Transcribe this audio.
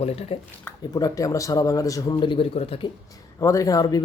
বলে এটাকে। এই প্রোডাক্টটি আমরা সারা বাংলাদেশে হোম ডেলিভারি করে থাকি। আমাদের এখানে আরও বিভিন্ন।